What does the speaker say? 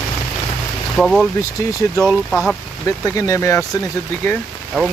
প্রবল বৃষ্টি, সে জল পাহাড় থেকে নেমে আসছে নিচের দিকে এবং।